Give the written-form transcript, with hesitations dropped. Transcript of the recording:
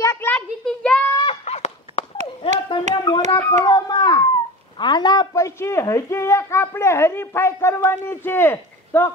1 લાખ જીતી ગયા. એ તમે મોરા પડોમાં, આના પછી હજી એક આપણે હરીફાઈ કરવાની છે તો.